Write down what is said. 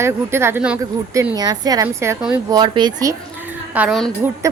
ঘুরতে, তার জন্য আমাকে ঘুরতে নিয়ে আসে। আর আমি সেরকমই বর পেয়েছি, কারণ ঘুরতে।